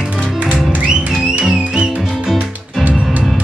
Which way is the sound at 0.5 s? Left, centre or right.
Centre.